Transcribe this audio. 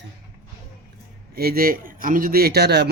এই যে আমি যদি এটার